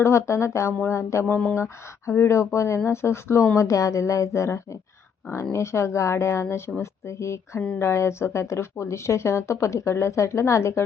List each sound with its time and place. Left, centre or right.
0.0 s speech: left